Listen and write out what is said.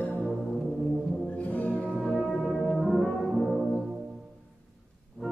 (no speech)